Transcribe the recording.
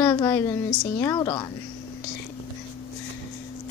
Have I been missing out on?